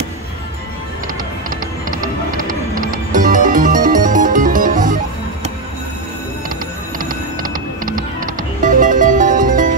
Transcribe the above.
(no speech)